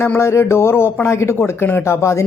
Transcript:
നമ്മളൊരു door open ആക്കിയിട്ട് കൊടുക്കണം കേട്ടോ. അപ്പോൾ അതിന്.